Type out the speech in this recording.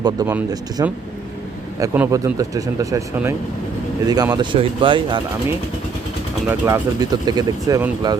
Bardhaman station. এখনও পর্যন্ত স্টেশনটা শেষ হয় নাই। এদিকে আমাদের শহীদ ভাই আর আমি, আমরা গ্লাসের ভিতর থেকে দেখছি এবং গ্লাস।